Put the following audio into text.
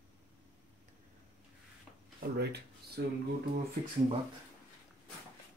Alright, so we'll go to a fixing bath.